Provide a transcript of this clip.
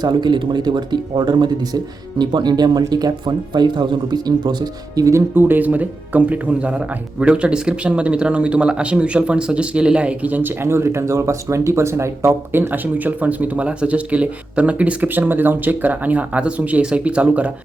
चालू केली. तुम्हाला इथे वरती ऑर्डरमध्ये दिसेल, Nippon India Multi Cap Fund ₹5000 in process. He within 2 डेजमध्ये complete होऊन जाणार आहे. व्हिडिओच्या डिस्क्रिप्शनमध्ये मित्रांनो, मी तुम्हाला असे mutual fund suggest केलेले आहे की ज्यांचे ॲन्युअल रिटर्न जवळपास 20% आहे. टॉप 10 असे म्युच्युअल फंड्स मी तुम्हाला सजेस्ट केले, तर नक्की डिस्क्रिप्शनमध्ये जाऊन चेक करा आणि हा आजच तुमची SIP चालू करा.